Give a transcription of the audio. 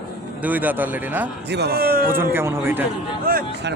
দুই দাঁত অলরেডি না? জি বাবা। ওজন কেমন হবে এটা?